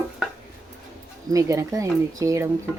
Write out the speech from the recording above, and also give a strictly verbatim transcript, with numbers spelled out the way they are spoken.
మీకు కనుక నేను చేయడం.